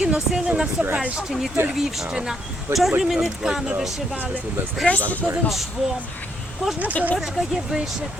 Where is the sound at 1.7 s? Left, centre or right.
Centre.